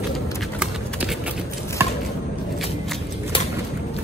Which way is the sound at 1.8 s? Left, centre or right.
Centre.